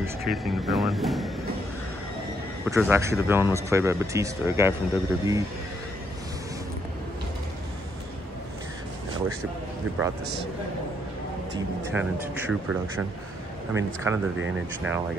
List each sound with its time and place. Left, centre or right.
0.4 s speech: centre
2.6 s speech: centre
9.9 s a man's voice: right
11.9 s speech: centre
13.7 s speech: centre